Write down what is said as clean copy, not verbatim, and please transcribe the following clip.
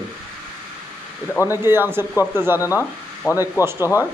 এটা অনেকেই আনসেভ করতে জানে না, অনেক কষ্ট হয়।